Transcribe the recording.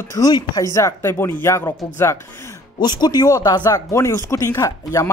Thwi phaijak tei boni yak rok kukjak. Scooty o dajak, boni scooty wngkha Yamaha.